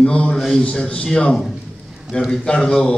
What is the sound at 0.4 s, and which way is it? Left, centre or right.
Speech, centre.